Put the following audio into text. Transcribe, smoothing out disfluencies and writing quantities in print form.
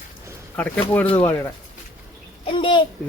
കടക്കെ പോരുത് വാഴയുടെ. എന്തേ?